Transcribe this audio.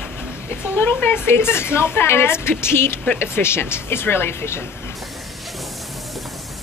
It's a little messy, but it's not bad. And it's petite but efficient. It's really efficient.